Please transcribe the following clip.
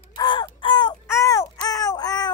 Ow, ow, ow, ow, ow.